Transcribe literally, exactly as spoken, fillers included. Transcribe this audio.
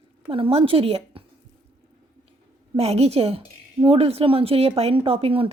మనం Manchuria, Maggi చే నూడిల్స్లో Manchuria పైన టాపింగ్ ఉంటుంది.